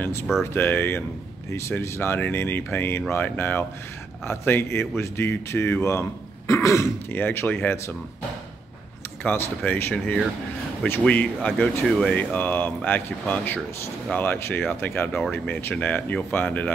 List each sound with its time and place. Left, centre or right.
0.0 s speech: left
7.1 s speech: left
9.2 s speech: left
9.9 s speech: centre
11.8 s speech: centre
12.2 s speech: left